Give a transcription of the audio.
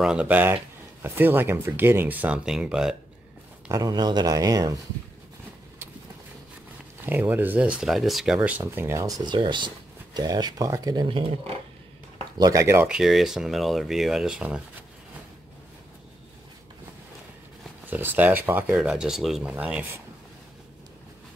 On the back. I feel like I'm forgetting something, but I don't know that I am. Hey, what is this? Did I discover something else? Is there a stash pocket in here? Look, I get all curious in the middle of the review. I just want to... Is it a stash pocket or did I just lose my knife?